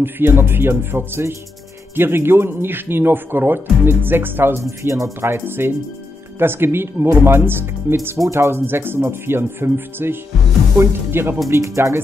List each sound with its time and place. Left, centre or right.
0.0 s speech: right
4.6 s speech: right
5.3 s speech: right
8.2 s speech: right
11.5 s speech: right